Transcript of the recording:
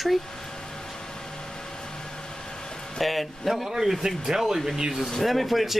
And no, I don't even think Dell even uses. Let me put it to